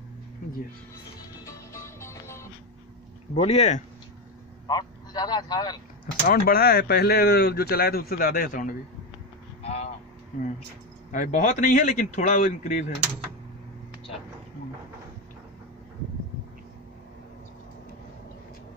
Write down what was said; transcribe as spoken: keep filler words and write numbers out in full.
जी बोलिए। साउंड ज्यादा sir. Sound बढ़ा है, पहले जो चलाए थे उससे ज़्यादा है साउंड अभी। हाँ। हम्म, अभी बहुत नहीं है लेकिन थोड़ा वो इंक्रीज है। अच्छा। हम्म।